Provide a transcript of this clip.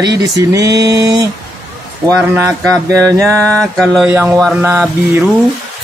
Di sini warna kabelnya kalau yang warna biru.